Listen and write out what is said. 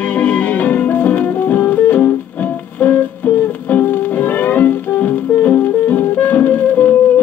(no speech)